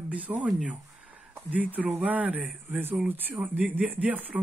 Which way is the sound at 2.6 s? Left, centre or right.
Right.